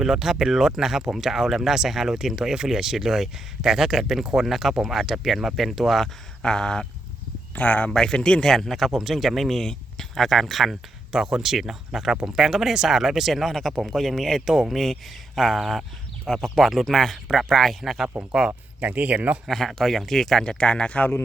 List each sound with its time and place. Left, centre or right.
0.0 s speech: centre
6.4 s a sound: centre
7.5 s speech: left
7.9 s speech: centre
8.1 s a sound: left
8.4 s speech: centre
9.6 s a sound: centre
10.2 s speech: centre
11.1 s speech: centre
16.8 s speech: centre
18.8 s speech: right
19.5 s speech: centre; by 21.0 s left